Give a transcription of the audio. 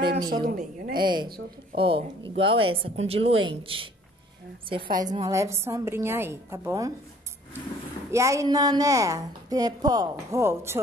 Ah, só do meio, né? É. Ó, igual essa, com diluente. Você faz uma leve sombrinha aí, tá bom? E aí, Nané, Pó,